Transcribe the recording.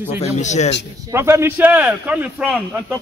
Prophet Michel. Prophet Michel, come in front and talk.